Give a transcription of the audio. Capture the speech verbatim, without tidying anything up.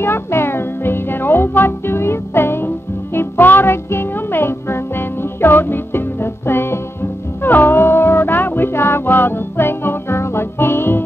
Are married, and oh, what do you think? He bought a gingham apron and he showed me to the sink. Lord, I wish I was a single girl again.